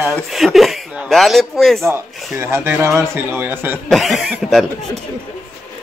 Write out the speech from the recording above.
Dale pues. No, si dejas de grabar, sí lo voy a hacer. Dale.